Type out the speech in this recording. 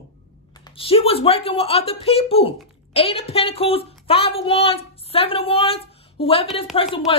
She was working with other people. Eight of Pentacles, Five of Wands, Seven of Wands, whoever this person was.